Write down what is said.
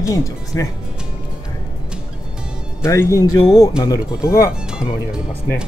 吟醸ですね。大吟醸を名乗ることが可能になりますね。